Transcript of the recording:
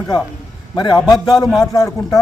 మరి అబద్ధాలు మాట్లాడుకుంటా.